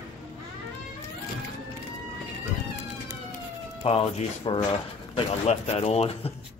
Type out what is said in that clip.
Apologies for I think I left that on.